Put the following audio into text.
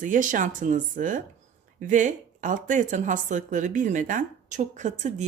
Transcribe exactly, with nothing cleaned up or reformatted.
Yaşantınızı ve altta yatan hastalıkları bilmeden çok katı